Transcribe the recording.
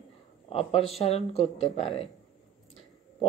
অপসারণ করতে পারে।